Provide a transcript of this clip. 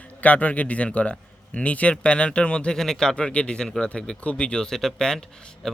কাটওয়ার্কের design করা। নিচের প্যানেলটার মধ্যে এখানে কাটওয়ার্কের ডিজাইন করা থাকবে, খুবই জোস। এটা প্যান্ট। এবং